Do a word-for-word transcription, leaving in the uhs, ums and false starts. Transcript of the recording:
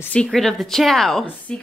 Secret of the chow. The secret.